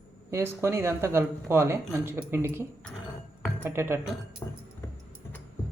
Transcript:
వేసుకొని ఇదంతా కలుపుకోవాలి మంచిగా పిండికి పట్టేటట్టు.